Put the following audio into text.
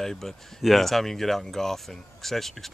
But anytime you can get out and golf, and especially